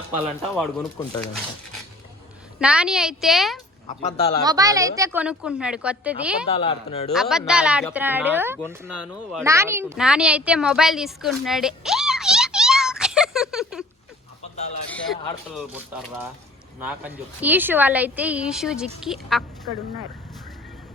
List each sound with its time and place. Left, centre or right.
0.4 s a woman's voice: centre
2.6 s a woman's voice: centre
4.4 s a woman's voice: centre
6.5 s speech: centre
7.1 s a woman's voice: centre
14.8 s a woman's voice: centre